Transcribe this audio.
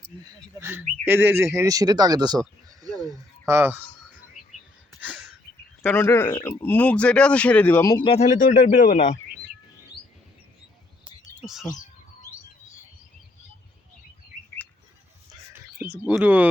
এই যে এই যে এই যে সেটা তো আগে দিছো। হ্যাঁ, কারণ ওটার মুখ যেটা আছে সেরে দিবা, মুখ না থাকলে তো ওটা বেরোবে না। আচ্ছা। পুরো।